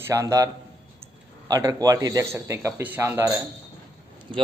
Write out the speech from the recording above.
शानदार अडर क्वालिटी देख सकते हैं, काफ़ी शानदार है। जो।